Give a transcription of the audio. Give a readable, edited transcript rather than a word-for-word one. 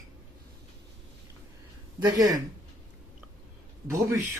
দেখেন, ভবিষ্যৎ।